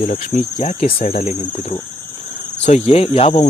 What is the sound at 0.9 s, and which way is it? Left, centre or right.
Speech, left.